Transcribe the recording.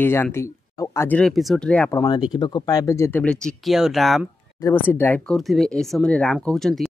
ହେଇଯାଆନ୍ତି। ଆଉ ଆଜିର ଏପିସୋଡ଼ରେ ଆପଣମାନେ ଦେଖିବାକୁ ପାଇବେ, ଯେତେବେଳେ ଚିକି ଆଉ ରାମ ବସି ଡ୍ରାଇଭ୍ କରୁଥିବେ, ଏ ସମୟରେ ରାମ କହୁଛନ୍ତି।